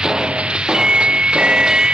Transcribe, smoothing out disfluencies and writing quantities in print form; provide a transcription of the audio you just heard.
(no speech)